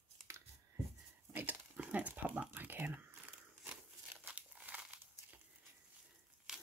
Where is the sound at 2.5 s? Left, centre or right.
Right.